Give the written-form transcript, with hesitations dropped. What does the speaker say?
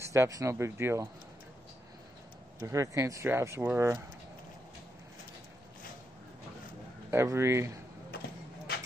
Steps, no big deal. The hurricane straps were every